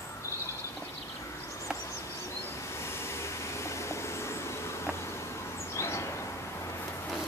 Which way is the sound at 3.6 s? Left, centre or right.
Left.